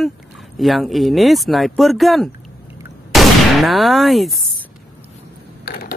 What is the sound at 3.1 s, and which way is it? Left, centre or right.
Gunshot, centre.